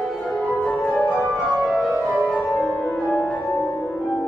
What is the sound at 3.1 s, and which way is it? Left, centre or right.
Music, left.